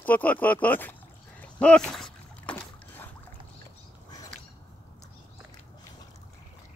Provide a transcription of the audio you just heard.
Look, look, look, look. Look.